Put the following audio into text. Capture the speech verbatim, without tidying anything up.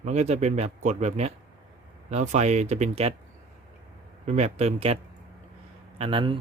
มันก็จะเป็นแบบกดแบบเนี้ย แล้วไฟจะเป็นแก๊ส เป็นแบบเติมแก๊ส อันนั้น